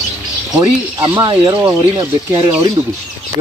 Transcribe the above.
Horii amma yeroo horiin bekkee horiin dhugu.